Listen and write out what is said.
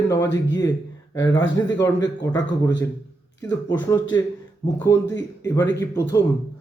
নামাজে গিয়ে রাজনীতিকরণকে কটাক্ষ করেছেন। কিন্তু প্রশ্ন হচ্ছে, মুখ্যমন্ত্রী এবারে কি প্রথম?